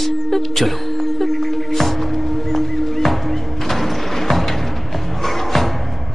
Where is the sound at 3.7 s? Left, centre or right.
Centre.